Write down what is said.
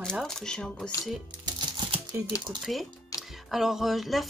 Voilà, que j'ai embossé et découpé. Alors la